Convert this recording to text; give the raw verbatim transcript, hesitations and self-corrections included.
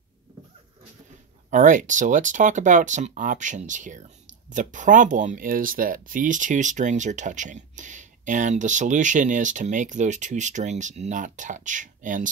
All right, so let's talk about some options here. The problem is that these two strings are touching, and the solution is to make those two strings not touch. And